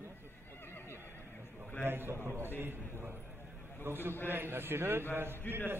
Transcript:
Donc là, ils ont commencé. Donc ce poulain est Lâchez-le. D'une.